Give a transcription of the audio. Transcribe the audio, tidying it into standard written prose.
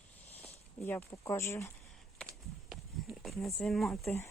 Я покажу, не займати.